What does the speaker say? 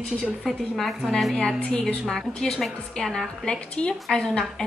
Und fettig mag, sondern eher Teegeschmack. Und hier schmeckt es eher nach Black Tea, also nach